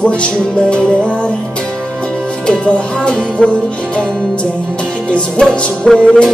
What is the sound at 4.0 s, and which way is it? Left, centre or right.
Music, centre.